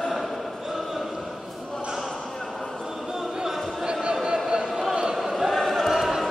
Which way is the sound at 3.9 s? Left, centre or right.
Right.